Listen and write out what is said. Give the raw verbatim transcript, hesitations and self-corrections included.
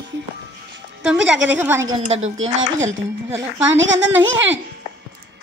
तुम भी जाके देखो पानी के अंदर डूब के, मैं भी चलती हूँ। चलो पानी के अंदर नहीं है।